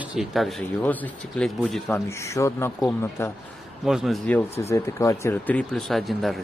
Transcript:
И также его застеклить, будет вам еще одна комната. Можно сделать из этой квартиры 3 плюс 1, даже.